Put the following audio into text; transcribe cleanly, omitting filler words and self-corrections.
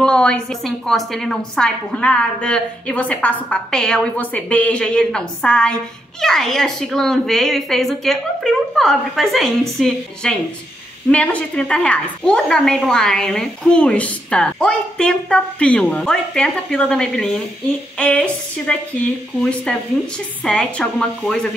Gloss, você encosta, ele não sai por nada, e você passa o papel, e você beija e ele não sai. E aí a Sheglam veio e fez o quê? Um primo pobre pra gente. Gente, menos de 30 reais. O da Maybelline custa 80 pila. 80 pila da Maybelline. E este daqui custa 27 alguma coisa,